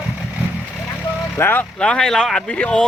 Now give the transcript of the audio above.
แล้วให้เราอัดวิดีโอ